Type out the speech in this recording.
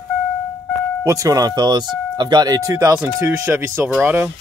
What's going on, fellas? I've got a 2002 Chevy Silverado.